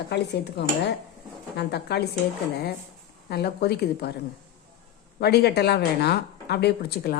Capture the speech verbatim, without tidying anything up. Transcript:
தக்காளி சேர்த்துக்கோங்க. நான் தக்காளி சேர்க்கலை. நல்லா கொதிக்குது பாருங்கள். வடிகட்டெல்லாம் வேணாம், அப்படியே குடிச்சிக்கலாம்.